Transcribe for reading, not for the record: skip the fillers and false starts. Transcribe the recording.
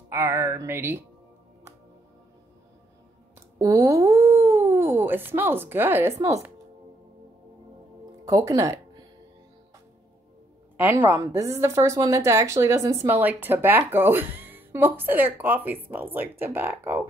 Arr, matey. Ooh, it smells good. It smells coconut and rum. This is the first one that actually doesn't smell like tobacco. Most of their coffee smells like tobacco.